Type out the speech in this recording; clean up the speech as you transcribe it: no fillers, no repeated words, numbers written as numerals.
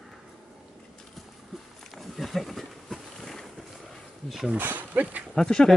Perfekt. Ist schon weg. Hast du schon?